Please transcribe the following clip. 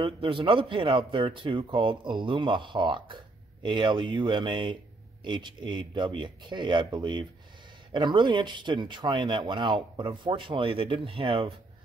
There's another paint out there too called Alumahawk, Alumahawk, I believe. And I'm really interested in trying that one out, but unfortunately they didn't have